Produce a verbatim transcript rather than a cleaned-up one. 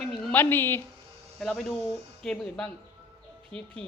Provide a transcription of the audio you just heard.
ไม่มี money เดี๋ยวเราไปดูเกมอื่นบ้าง พี เอส พี